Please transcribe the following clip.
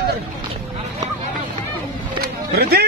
Berhenti.